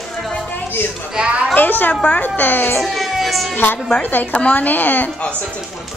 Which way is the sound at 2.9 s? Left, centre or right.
Centre.